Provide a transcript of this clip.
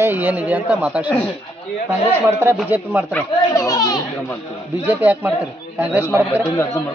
ಏನಿದೆ ಅಂತ ಮಾತಾಡ್ಸಿ. ಕಾಂಗ್ರೆಸ್ ಮಾಡ್ತಾರೆ, ಬಿಜೆಪಿ ಮಾಡ್ತಾರೆ? ಬಿಜೆಪಿ ಯಾಕೆ ಮಾಡ್ತಾರೆ? ಕಾಂಗ್ರೆಸ್ ಮಾಡ್ತಾರೆ.